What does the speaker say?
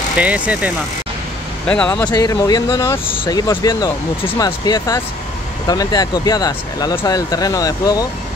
de ese tema. Venga, vamos a ir moviéndonos. Seguimos viendo muchísimas piezas totalmente acopiadas en la losa del terreno de juego.